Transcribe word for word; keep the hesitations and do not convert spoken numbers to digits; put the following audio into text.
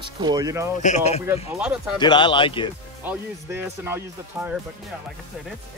Cool, you know. So because a lot of times, Dude, I like it. I'll use this and I'll use the tire, but yeah, like I said, it's.